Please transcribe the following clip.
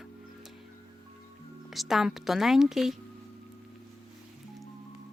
Штамп тоненький.